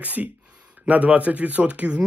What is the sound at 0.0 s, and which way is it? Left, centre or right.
Speech, right.